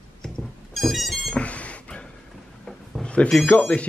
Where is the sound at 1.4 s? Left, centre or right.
Left.